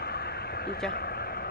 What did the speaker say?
นี่จ้ะ